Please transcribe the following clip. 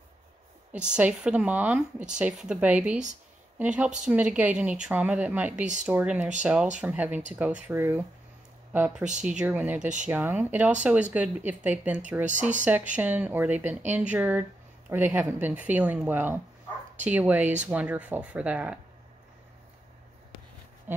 It's safe for the mom, it's safe for the babies, and it helps to mitigate any trauma that might be stored in their cells from having to go through a procedure when they're this young. It also is good if they've been through a C-section or they've been injured or they haven't been feeling well. TOA is wonderful for that.